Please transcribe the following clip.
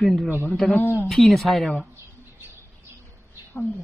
ꯄ꯭ꯔꯤꯟꯗꯨꯔꯕ? ꯅꯠꯇ꯭ꯔꯒ ꯐꯤꯅ ꯁꯥꯏꯔꯕ? ꯈꯪꯗꯦ꯫